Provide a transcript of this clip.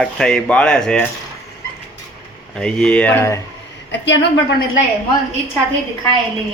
થઈ બાળે છે હજી. અત્યારનું પણ મેં લઈ મન ઈચ્છા થઈ હતી ખાઈ લેવી.